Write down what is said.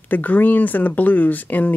the greens and the blues in